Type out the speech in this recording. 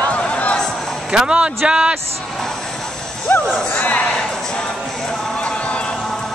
Come on, Josh.